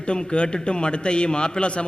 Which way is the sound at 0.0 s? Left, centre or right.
Left.